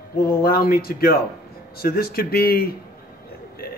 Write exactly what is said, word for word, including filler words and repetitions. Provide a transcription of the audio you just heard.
will allow me to go. So this could be